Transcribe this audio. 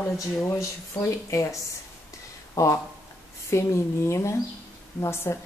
Aula de hoje foi essa, ó, feminina, nossa.